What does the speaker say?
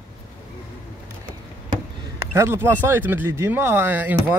هاد البلاصة يتمد لي ديما une.